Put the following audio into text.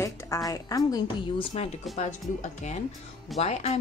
I am going to use my Decopatch glue again. Why I'm